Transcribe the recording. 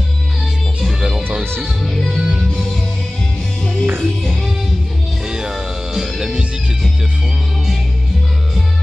Je pense que Valentin aussi. Et la musique est donc à fond.